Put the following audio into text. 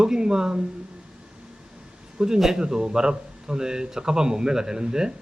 조깅만 꾸준히 해줘도 마라톤에 적합한 몸매가 되는데.